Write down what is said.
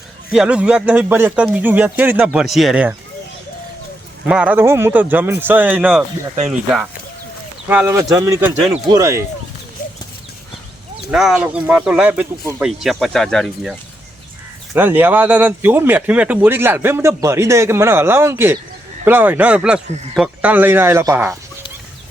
પેલું જ વ્યાજ નહીં ભરી એક તો બીજું વ્યાજ કેવી રીતના ભરશે? અરે મારા તો હું તો જમીન છે એને 2-3 વીઘા. હાલ હવે જમીન કન જઈને ઊભો રહે. ના, આ લોકો મારે તો લાય ભાઈ તું પૈસા 50,000 રૂપિયા ના લેવા હતા ને કેવું મેઠું મેઠું બોલી કે લાલભાઈ, મને તો ભરી દે કે મને હલાવો ને કે પેલા હોય ને પેલા ભક્તાન લઈને આવેલા પાહા.